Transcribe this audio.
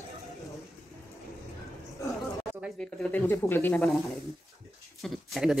तो guys wait करते करते मुझे भूख लगी, मैं बनाना खाने लगी।